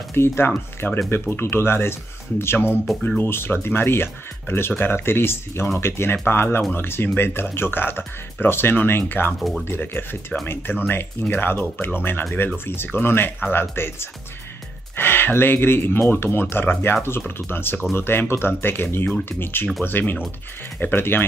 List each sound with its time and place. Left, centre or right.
0.1 s speech: left
9.4 s speech: centre
9.7 s speech: left